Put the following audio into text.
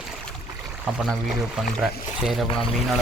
அப்போ நான் வீடியோ பண்ணுறேன். சரி, அப்போ நான் மீனோட.